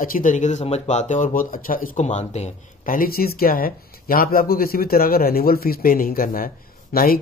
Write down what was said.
अच्छी तरीके से समझ पाते हैं और बहुत अच्छा इसको मानते हैं। पहली चीज़ क्या है, यहाँ पे आपको किसी भी तरह का रिन्यूअल फीस पे नहीं करना है, ना ही।